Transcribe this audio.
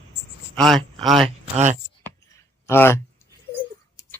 আয় আয় আয় আয়।